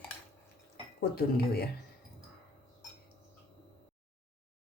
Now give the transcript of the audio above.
ओतून घेऊया.